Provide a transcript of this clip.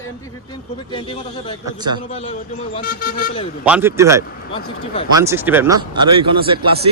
MT 15 খুবেই ট্ৰেণ্ডিঙত আছে বাইকটো। যদি কোনোবাই লয়, হয়তো মই 165 পেলাই দিম। 155? 165। 165 ন? আৰু এইখন আছে ক্লাছিক।